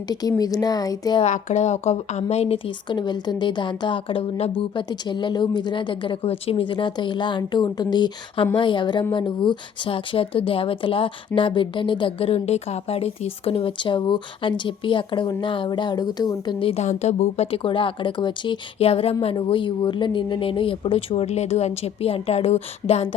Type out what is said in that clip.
ఇంటికి మిథున అయితే అక్కడ ఒక అమ్మాయిని తీసుకుని వెళ్తుంది. దాంతో అక్కడ ఉన్న భూపతి చెల్లెలు మిథున దగ్గరకు వచ్చి మిథునతో ఇలా అంటూ ఉంటుంది. అమ్మ ఎవరమ్మా నువ్వు? సాక్షాత్తు దేవతల నా బిడ్డని దగ్గరుండి కాపాడి తీసుకుని వచ్చావు అని చెప్పి అక్కడ ఉన్న ఆవిడ అడుగుతూ ఉంటుంది. దాంతో భూపతి కూడా అక్కడికి వచ్చి ఎవరమ్మా నువ్వు? ఈ ఊర్లో నిన్ను నేను ఎప్పుడూ చూడలేదు అని చెప్పి అంటాడు. దాంతో.